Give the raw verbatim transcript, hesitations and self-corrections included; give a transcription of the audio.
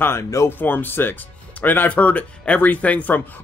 Time, no Form six. And I've heard everything from,